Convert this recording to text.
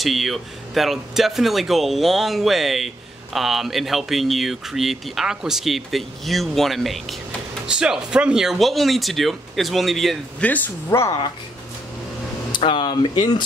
To you that'll definitely go a long way in helping you create the aquascape that you want to make. So from here, what we'll need to do is we'll need to get this rock into